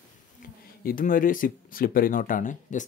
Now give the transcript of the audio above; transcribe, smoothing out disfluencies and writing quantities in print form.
ഇതും ഒരു slippery നോട്ടാണ്. Just.